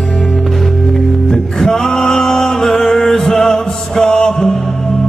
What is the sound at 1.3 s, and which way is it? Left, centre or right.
Music, centre.